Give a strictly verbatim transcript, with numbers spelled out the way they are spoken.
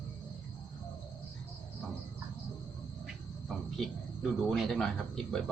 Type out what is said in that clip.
ต้อง ต้องพลิกดูๆเนี่ยจักหน่อยครับพลิกบ่อยๆ